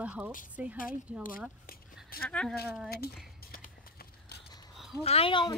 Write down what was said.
Hope. Say hi, Jella. Hi. I don't.